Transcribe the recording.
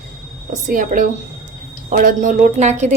પછી આપણે અડદનો લોટ નાખી.